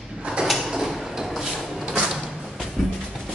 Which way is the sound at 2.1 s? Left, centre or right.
Centre.